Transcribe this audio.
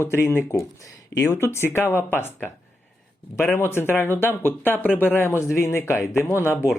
Трійнику. І отут цікава пастка. Беремо центральну дамку та прибираємо з двійника, йдемо на борт.